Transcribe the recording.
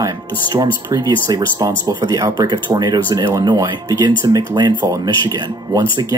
The storms previously responsible for the outbreak of tornadoes in Illinois begin to make landfall in Michigan. Once again,